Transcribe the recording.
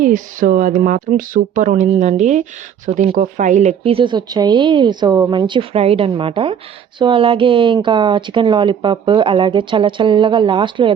So అది మాత్రం super ఉండిందండి. సో దీనికి ఒక 5 లెగ్ పీసెస్ వచ్చాయి. సో మంచి ఫ్రైడ్ అనమాట. సో అలాగే ఇంకా చికెన్ లాలీపాప్, అలాగే చల్ల చల్లగా లాస్ట్లో.